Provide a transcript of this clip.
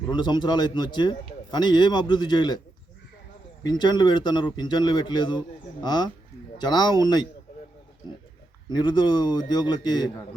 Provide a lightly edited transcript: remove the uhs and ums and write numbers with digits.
2 సంవత్సరాలు అవుతుంది వచ్చి, కానీ ఏం అభివృద్ధి చేయలే. పింఛన్లు పెడుతున్నారు, పింఛన్లు పెట్టలేదు. చాలా ఉన్నాయి నిరుద్యోగ ఉద్యోగులకి.